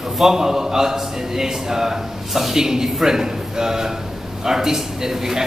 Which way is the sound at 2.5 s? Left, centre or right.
Centre.